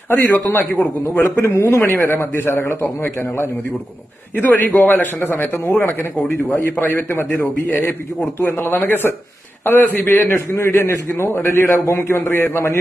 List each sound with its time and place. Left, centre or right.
0.1 s a man's voice: left
1.4 s a man's voice: left
4.4 s a man's voice: left
6.6 s a man's voice: left
8.5 s a man's voice: left